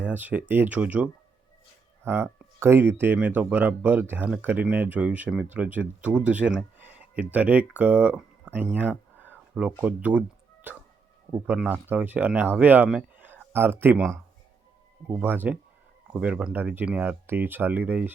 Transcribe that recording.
છે એ જોજો. આ કઈ રીતે મેં તો બરાબર ધ્યાન કરીને જોયું છે મિત્રો. જે દૂધ છે ને એ દરેક અહીંયા લોકો દૂધ ઉપર નાખતા હોય છે. અને હવે અમે આરતીમાં ઊભા છે. કુબેર ભંડારીજીની આરતી ચાલી રહી છે.